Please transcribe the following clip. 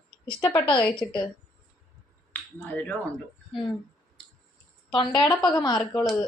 ഇഷ്ടപ്പെട്ടോ കഴിച്ചിട്ട്? മധുരമുണ്ട്. തൊണ്ടയടപ്പൊക്കെ മാറിക്കോളത്.